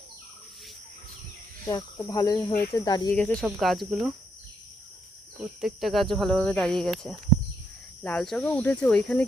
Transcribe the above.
যাক, তো ভালোই হয়েছে, দাঁড়িয়ে গেছে সব গাছগুলো, প্রত্যেকটা গাছ ভালোভাবে দাঁড়িয়ে গেছে। লাল চকা উঠেছে ওইখানে।